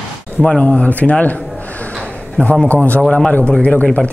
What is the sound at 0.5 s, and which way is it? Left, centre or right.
Speech, left.